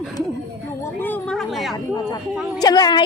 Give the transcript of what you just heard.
หนูว่าปลื้มมากเลยอ่ะ เชียงราย